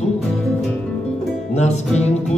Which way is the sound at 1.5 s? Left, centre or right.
Left.